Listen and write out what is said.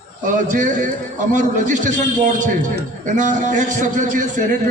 જે અમારું registration board છે એના એક્સ સભ્ય છે, સેનેટ.